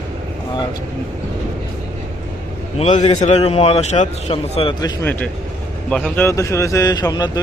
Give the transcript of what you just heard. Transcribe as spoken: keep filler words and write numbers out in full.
আর মুলাদি থেকে ছেড়ে আসবে মহারাজ সাত সন্ধ্যা ছয়টা ত্রিশ মিনিটে। ভাসানচরের উদ্দেশ্যে রয়েছে সোমনাথ দুই।